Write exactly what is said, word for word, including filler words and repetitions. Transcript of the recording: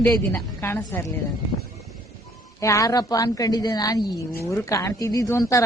ಒಂದೇ ದಿನ ಕಾಣಿಸ್ತಾ ಇರ್ಲಿಲ್ಲ. ಯಾರಪ್ಪ ಅನ್ಕೊಂಡಿದ್ದೆ ನಾನು, ಈ ಊರು ಕಾಣ್ತಿದ್ದಿದ್ದು ಒಂಥರ.